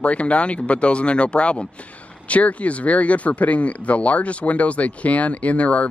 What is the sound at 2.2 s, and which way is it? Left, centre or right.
Speech, left.